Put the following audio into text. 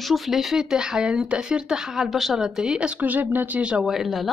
نشوف l'effet تاعها، يعني التأثير تاعها على البشرة تاعي، est-ce que جاب نتيجة والا لا.